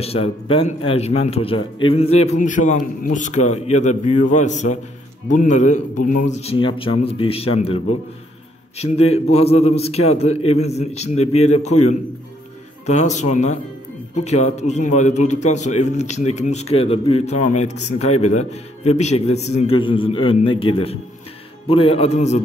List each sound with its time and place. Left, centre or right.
0.0 s a man's voice: left
12.8 s a man's voice: left